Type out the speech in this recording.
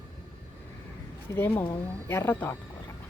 ఇదేమో ఎర్ర తోటకూర.